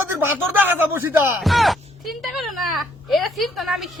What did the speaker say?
ভাতর দেখা যাব সীতা। চিন্তা করো না, এরা চিন্তা না আমি।